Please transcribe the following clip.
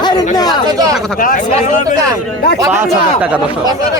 5,000 টাকা দর্শক।